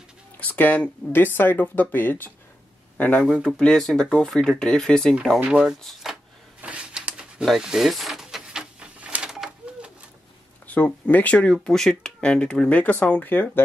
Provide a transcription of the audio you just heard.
Scan this side of the page, and I'm going to place in the top feeder tray facing downwards like this. So make sure you push it and it will make a sound here.